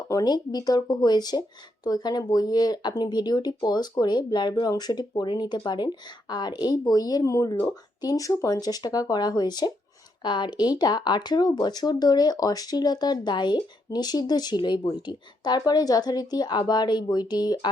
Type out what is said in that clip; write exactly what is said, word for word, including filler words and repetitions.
অনেক বিতর্ক হয়েছে। তো এখানে বইয়ের আপনি ভিডিওটি পজ করে ব্লার্বের অংশটি পড়ে নিতে পারেন। আর এই বইয়ের মূল্য তিনশো পঞ্চাশ টাকা করা হয়েছে। আর এইটা আঠেরো বছর ধরে অশ্লীলতার দায়ে নিষিদ্ধ ছিল এই বইটি। তারপরে যথারীতি আবার এই বইটি।